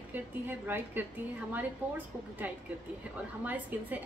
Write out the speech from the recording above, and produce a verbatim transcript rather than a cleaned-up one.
करती है, ब्राइट करती है, हमारे पोर्स को भी टाइट करती है और हमारी स्किन से।